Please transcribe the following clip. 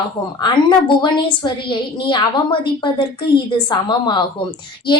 அன்ன புவனேஸ்வரியை நீ அவமதிப்பதற்கு இது சமமாகும்.